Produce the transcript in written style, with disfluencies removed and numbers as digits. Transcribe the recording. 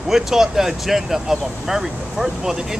We're taught the agenda of America. First of all, the